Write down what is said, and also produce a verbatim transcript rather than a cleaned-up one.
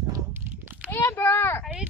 Amber! I didn't.